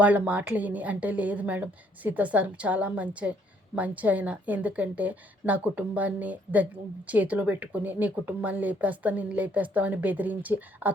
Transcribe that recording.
వాళ్ళ మాటలు విని అంటే, లేదు మేడం, సీతా సార్ చాలా మంచి మంచి ఆయన. ఎందుకంటే నా కుటుంబాన్ని చేతిలో పెట్టుకుని నీ కుటుంబాన్ని లేపేస్తా, నిన్ను లేపేస్తామని బెదిరించి.